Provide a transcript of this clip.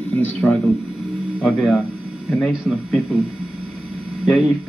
and struggle of a nation of people. Yeah, if